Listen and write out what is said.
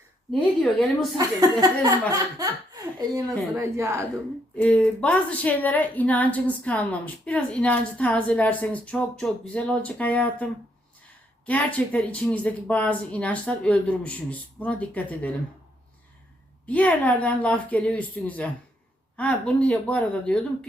Ne diyor? Elimi ısıracağım. Elini ısıracaktım. Bazı şeylere inancınız kalmamış. Biraz inancı tazelerseniz çok çok güzel olacak hayatım. Gerçekten içinizdeki bazı inançlar öldürmüşsünüz. Buna dikkat edelim. Bir yerlerden laf geliyor üstünüze. Ha bunu diyor, bu arada diyordum ki.